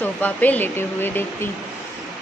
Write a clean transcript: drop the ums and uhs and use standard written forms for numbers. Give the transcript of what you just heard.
Sofa पे लेटे हुए देखती।